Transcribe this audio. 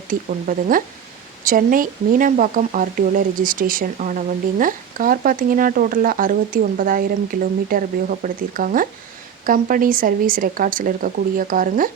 9ங்க. Chennai Meenambakkam ஆர்டிஓவில் registration ஆன வண்டிங்க. Car பார்த்தீங்கன்னா டோட்டலாக 69,000 கிலோமீட்டர் உபயோகப்படுத்தியிருக்காங்க. கம்பெனி சர்வீஸ் ரெக்கார்ட்ஸில் இருக்கக்கூடிய காருங்க.